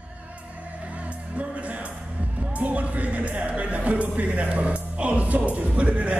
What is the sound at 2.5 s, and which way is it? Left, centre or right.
Speech, right.